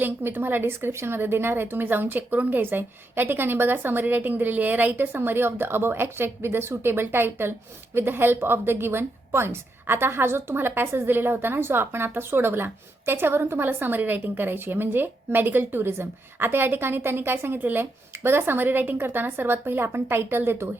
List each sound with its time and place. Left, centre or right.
0.0 s a woman's voice: right